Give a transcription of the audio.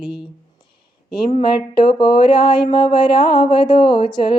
ഇമ്മട്ടു പോരായ്മ വരാവതോ.